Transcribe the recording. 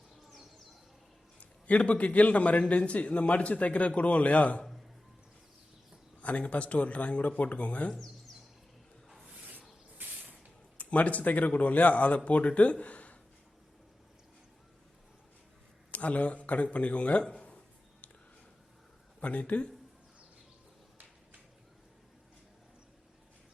இடுப்புக்கு கீழே நம்ம 2 இன்ச்சு இந்த மடித்து தைக்கிற கூடுவோம் இல்லையா, அதை நீங்கள் ஃபஸ்ட்டு ஒரு டிராயிங் கூட போட்டுக்கோங்க. மடித்து தைக்கிற கூடுவோம் இல்லையா, அதை போட்டுட்டு அதில் கனெக்ட் பண்ணிக்கோங்க. பண்ணிவிட்டு.